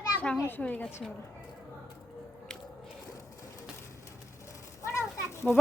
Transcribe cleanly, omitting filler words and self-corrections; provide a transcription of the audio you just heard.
সাহস হয়ে গেছে ওর।